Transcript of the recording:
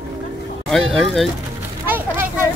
Ai, ai, ai.